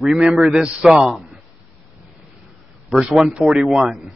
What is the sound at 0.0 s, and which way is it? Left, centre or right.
Speech, centre.